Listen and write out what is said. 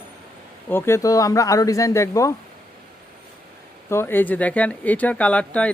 ওকে, তো আমরা আরও ডিজাইন দেখব। তো এই যে দেখেন, এইটার কালারটা।